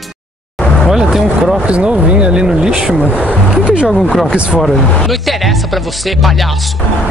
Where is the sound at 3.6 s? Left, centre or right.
Right.